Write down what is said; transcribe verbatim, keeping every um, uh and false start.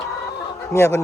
เมียเพิ่น